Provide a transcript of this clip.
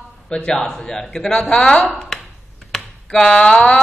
50,000। कितना था? का?